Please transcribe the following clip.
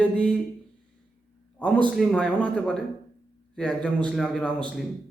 যদি অমুসলিম হয়, এমন হতে পারে যে একজন মুসলিম একজন অমুসলিম।